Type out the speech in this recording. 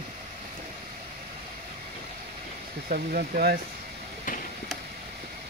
Est-ce que ça vous intéresse?